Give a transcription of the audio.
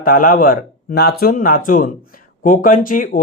तालावर नाचून नाचून कोकणची.